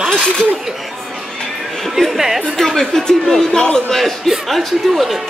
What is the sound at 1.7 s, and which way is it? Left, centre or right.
Speech, centre.